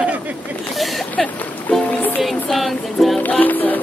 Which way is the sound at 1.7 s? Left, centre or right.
Left.